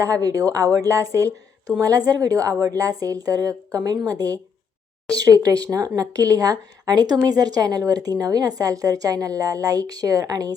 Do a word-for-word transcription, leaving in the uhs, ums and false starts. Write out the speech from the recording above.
हा व्हिडिओ आवडला असेल. तुम्हाला जर व्हिडिओ आवडला असेल तर कमेंटमध्ये श्रीकृष्ण नक्की लिहा आणि तुम्ही जर चॅनलवरती नवीन असाल तर चॅनलला लाईक, शेअर आणि.